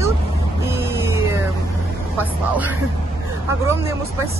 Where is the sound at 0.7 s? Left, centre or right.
Centre.